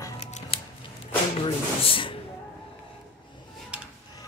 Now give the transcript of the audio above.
Breeze.